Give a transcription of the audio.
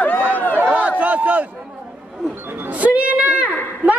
सुनिएन।